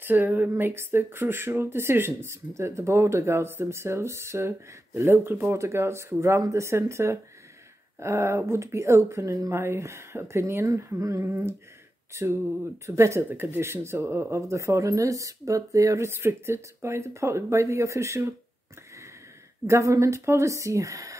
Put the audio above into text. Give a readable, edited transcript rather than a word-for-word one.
makes the crucial decisions. The border guards themselves, the local border guards who run the center, would be open, in my opinion, to better the conditions of the foreigners, but they are restricted by the official government policy.